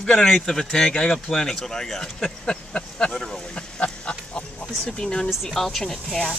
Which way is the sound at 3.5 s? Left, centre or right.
Centre.